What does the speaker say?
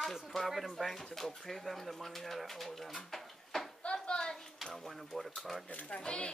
To Provident Bank to go pay them the money that I owe them. I went and bought a card, then I came here.